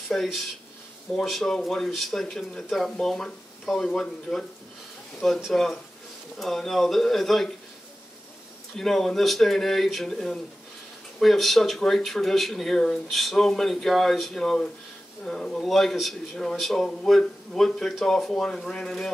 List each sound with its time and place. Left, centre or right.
0.1 s a man's voice: centre
8.7 s a man's voice: centre